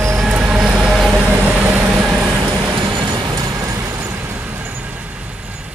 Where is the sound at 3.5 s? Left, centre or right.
Right.